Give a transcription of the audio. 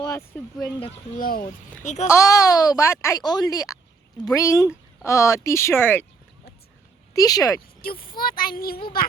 Us to bring the clothes because Oh, but I only bring t-shirt. T-shirt. You thought I knew.